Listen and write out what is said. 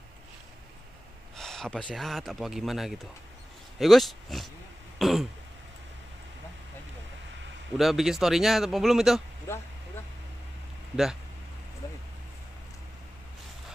Apa sehat apa gimana gitu. Gus. Udah bikin storynya atau belum itu? Udah. Udah.